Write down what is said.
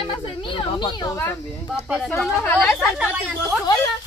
Más es mío, mío, va. Pero no jalás, saltate vos sola.